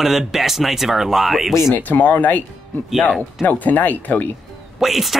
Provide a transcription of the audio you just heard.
One of the best nights of our lives. Wait a minute, tomorrow night? Yeah. No, tonight, Cody. Wait, it's